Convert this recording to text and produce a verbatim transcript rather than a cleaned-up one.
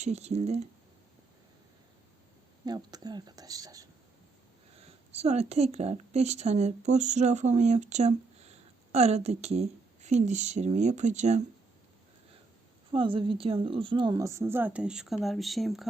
Şekilde yaptık arkadaşlar. Sonra tekrar beş tane boş zürafamı yapacağım. Aradaki fil dişlerimi yapacağım. Fazla videomda uzun olmasın. Zaten şu kadar bir şeyim kaldı.